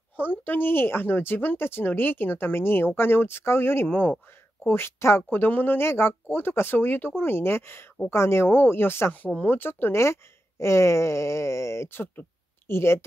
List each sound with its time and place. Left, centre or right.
0.1 s speech: left
9.1 s speech: left